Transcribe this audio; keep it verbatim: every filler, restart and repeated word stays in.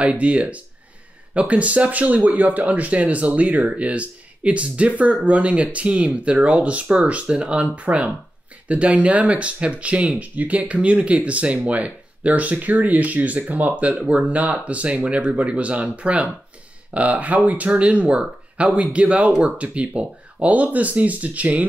Ideas. Now, conceptually, what you have to understand as a leader is it's different running a team that are all dispersed than on-prem. The dynamics have changed. You can't communicate the same way. There are security issues that come up that were not the same when everybody was on-prem. Uh, how we turn in work, how we give out work to people. All of this needs to change.